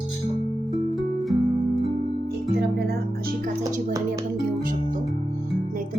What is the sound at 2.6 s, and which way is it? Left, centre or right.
Music, right.